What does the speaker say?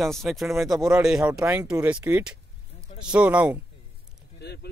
Snake friend Vanita Borade have trying to rescue it. So now.